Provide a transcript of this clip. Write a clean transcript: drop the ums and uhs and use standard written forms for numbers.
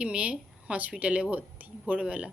মেয়ে হসপিটালে ভর্তি ভোরবেলা।